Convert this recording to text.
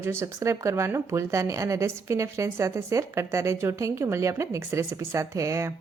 Subscribe કરવાનું ભૂલતા નહીં અને રેસીપીને ફ્રેન્ડ્સ સાથે શેર કરતા રહેજો. Thank you. મળીએ આપણે નેક્સ્ટ રેસીપી સાથે.